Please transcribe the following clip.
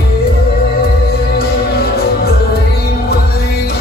The lame will leap.